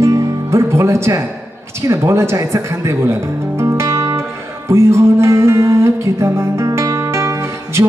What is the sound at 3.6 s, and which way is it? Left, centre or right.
Music, right.